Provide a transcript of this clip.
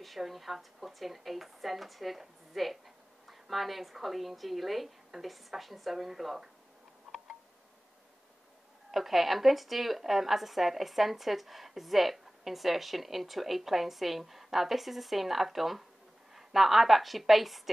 Showing you how to put in a centered zip. My name's Colleen Jeeley and this is Fashion Sewing Blog. Okay, I'm going to do, as I said, a centered zip insertion into a plain seam. Now this is a seam that I've done. Now I've actually based